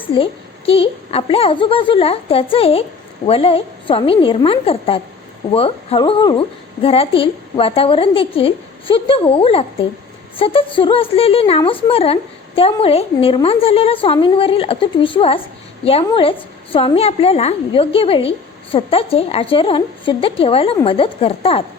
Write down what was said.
असले की आपल्या आजूबाजूला त्याचं एक वलय स्वामी निर्माण करतात व हळूहळू घरातील वातावरण देखील शुद्ध होऊ लागते. सतत सुरू असलेले नामस्मरण, त्यामुळे निर्माण झालेला स्वामींवरील अतूट विश्वास, यामुळेच स्वामी आपल्याला योग्य वेळी स्वतःचे आचरण शुद्ध ठेवायला मदत करतात.